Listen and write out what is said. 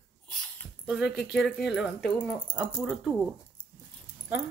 O sea que quiere que se levante uno a puro tubo. ¿Ah?